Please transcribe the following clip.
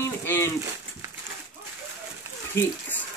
And Peaks.